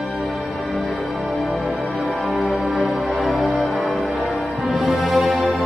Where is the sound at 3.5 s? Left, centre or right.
Centre.